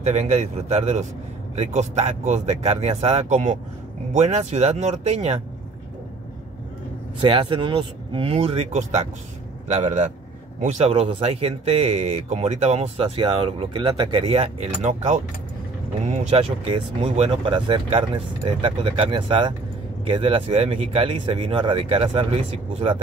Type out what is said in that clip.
Venga a disfrutar de los ricos tacos de carne asada. Como buena ciudad norteña, se hacen unos muy ricos tacos, la verdad, muy sabrosos. Hay gente, como ahorita vamos hacia lo que es la taquería El Knockout, un muchacho que es muy bueno para hacer carnes, tacos de carne asada, que es de la ciudad de Mexicali, se vino a radicar a San Luis y puso la